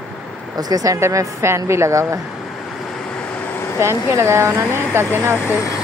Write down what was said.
उसके सेंटर में फ़ैन भी लगा हुआ है। फ़ैन क्यों लगाया उन्होंने? ताकि ना उसके।